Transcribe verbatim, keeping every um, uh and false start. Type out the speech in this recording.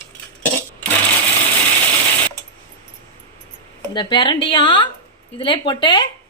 இந்த பிரண்டியும் இதிலே போட்டு.